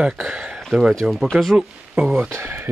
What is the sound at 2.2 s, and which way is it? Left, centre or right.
Speech, right.